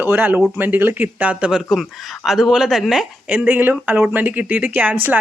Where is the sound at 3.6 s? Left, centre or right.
Right.